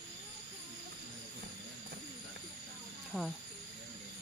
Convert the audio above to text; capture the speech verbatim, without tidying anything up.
ค่ะ